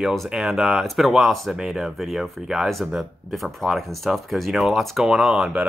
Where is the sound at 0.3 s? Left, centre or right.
Centre.